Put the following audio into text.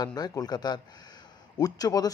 নয়, কলকাতার উচ্চপদস্থ।